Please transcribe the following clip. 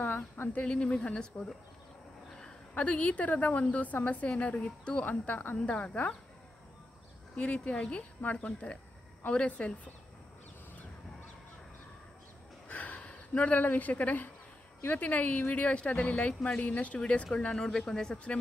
ಅಂತೇಳಿ ನಿಮಗೆ ಅನ್ನಿಸ್ಬೋದು. ಅದು ಈ ಥರದ ಒಂದು ಸಮಸ್ಯೆ ಏನಾದ್ರು ಇತ್ತು ಅಂತ ಅಂದಾಗ ಈ ರೀತಿಯಾಗಿ ಮಾಡ್ಕೊತಾರೆ ಅವರೇ ಸೆಲ್ಫ್. ನೋಡಿದ್ರಲ್ಲ ವೀಕ್ಷಕರೇ, ಇವತ್ತಿನ ಈ ವಿಡಿಯೋ ಇಷ್ಟ ಆದಲ್ಲಿ ಲೈಕ್ ಮಾಡಿ, ಇನ್ನಷ್ಟು ವೀಡಿಯೋಸ್ಗಳನ್ನ ನೋಡಬೇಕು ಅಂದರೆ ಸಬ್ಸ್ಕ್ರೈಬ್.